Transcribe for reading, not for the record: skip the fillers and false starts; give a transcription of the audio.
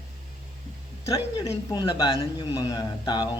Try nyo rin pong labanan yung mga taong